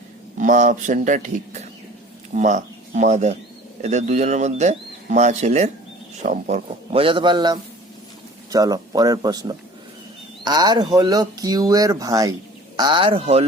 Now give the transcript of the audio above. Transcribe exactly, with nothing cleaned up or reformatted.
মা অপশনটা ঠিক, মা, মাদার, এদের দুজনের মধ্যে মা ছেলের সম্পর্ক। বোঝাতে পারলাম? চলো পরের প্রশ্ন। আর হলো কিউ এর ভাই, আর হলো।